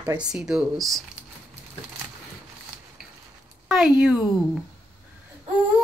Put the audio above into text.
I see those. Are you?